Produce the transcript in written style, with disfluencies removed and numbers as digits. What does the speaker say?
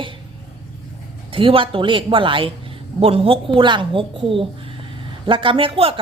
ถือว่าตัวเลขบ่หลาย บนหกคู่ล่างหกคู่ แล้วก็แม่ครัว